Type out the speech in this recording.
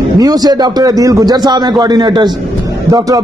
New से doctor Adeel Gujjar साहब हैं कोऑर्डिनेटर्स, डॉक्टर।